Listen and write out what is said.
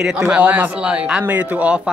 On my last life. I made it through all 5.